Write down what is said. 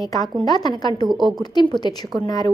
కాకుండా తనకంటూ ఓ గుర్తింపు తెచ్చుకున్నారు.